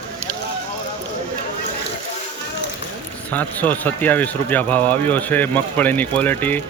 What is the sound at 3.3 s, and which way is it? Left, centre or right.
Speech, centre.